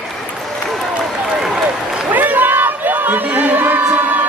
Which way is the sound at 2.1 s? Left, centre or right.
Right.